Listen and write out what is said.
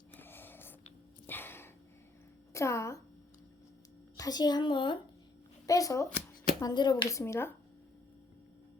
자, 다시 한번 빼서 만들어 보겠습니다.